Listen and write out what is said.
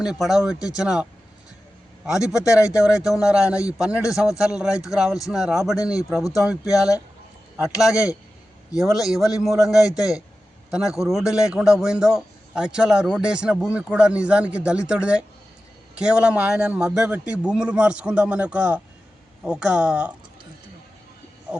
పడవ పెట్టించిన ఆధిపత్య రైతు ఎవరైతే ఉన్నారో ఆయన ఈ 12 సంవత్సరాల రైతుకు రావాల్సిన రాబడిని ప్రభుత్వం ఇప్పించాలి. అట్లాగే ఎవరి మూలంగా అయితే తనకు రోడ్డు లేకుండా పోయిందో, యాక్చువల్ ఆ రోడ్డు వేసిన భూమి కూడా నిజానికి దళితుడిదే. కేవలం ఆయనను మభ్యపెట్టి భూములు మార్చుకుందామనే ఒక ఒక.